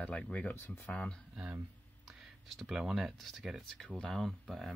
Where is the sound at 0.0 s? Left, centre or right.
Left.